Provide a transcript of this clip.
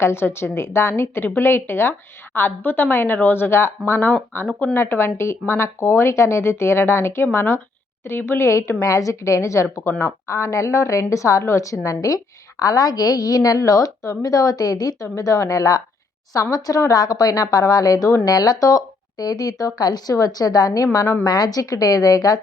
కలిసి వచ్చింది. దాన్ని 888గా అద్భుతమైన రోజుగా మనం అనుకున్నటువంటి మన కోరిక అనేది తీరడానికి మనం 888 మ్యాజిక్ డేని జరుపుకున్నాం. ఆ నెలలో 2 సార్లు వచ్చిందండి. అలాగే ఈ నెలలో 9వ తేదీ 9వ నెల, సంవత్సరం రాకపోయినా పర్వాలేదు, నెలతో తేదీతో కలిసి వచ్చేదాన్ని మనం మ్యాజిక్ డేగా.